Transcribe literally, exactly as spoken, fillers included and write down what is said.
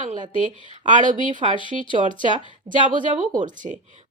বাংলাতে আরবি ফার্সি চর্চা যাব যাব করছে।